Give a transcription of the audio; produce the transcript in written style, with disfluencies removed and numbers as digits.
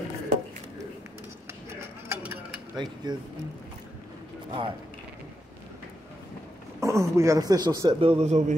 Thank you, kid. All right. We got official set builders over